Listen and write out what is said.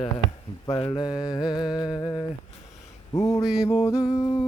빨래 우리 모두.